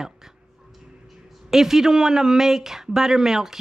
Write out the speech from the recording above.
If you don't want to make buttermilk,